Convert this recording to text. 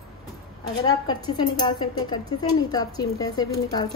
अगर आप कच्चे से निकाल सकते हैं कच्चे से, नहीं तो आप चिमटे से भी निकाल सकते।